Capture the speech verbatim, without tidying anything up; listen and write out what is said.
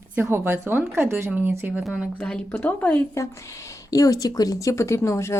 Цього вазонка. Дуже мені цей вазонок взагалі подобається. І ось ці корінці потрібно вже.